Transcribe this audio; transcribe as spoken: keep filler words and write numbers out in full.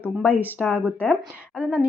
ತುಂಬ ಇಷ್ಟ ಆಗುತ್ತೆ. ಅದನ್ನು.